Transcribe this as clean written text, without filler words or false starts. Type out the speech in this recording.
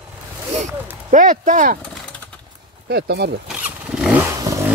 Aspetta! Aspetta, Marco.